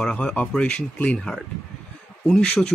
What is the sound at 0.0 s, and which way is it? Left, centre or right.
Speech, centre.